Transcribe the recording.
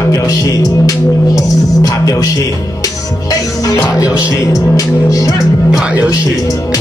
Pop your shit. Pop your shit. Pop your shit. Pop your shit.